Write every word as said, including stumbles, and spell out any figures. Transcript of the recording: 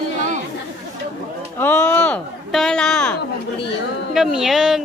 Ô, tôi là cái miệng.